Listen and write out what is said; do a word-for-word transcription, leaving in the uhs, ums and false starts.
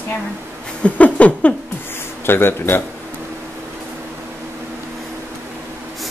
Cameron. Check that dude out.